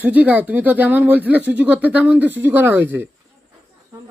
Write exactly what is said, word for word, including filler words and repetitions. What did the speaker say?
সুজি খাও, তুমি তো যেমন বলছিলে সুজি করতে তেমন তো সুজি করা হয়েছে।